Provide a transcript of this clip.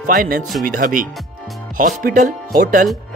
Finance सुविधा भी। Hospital, hotel.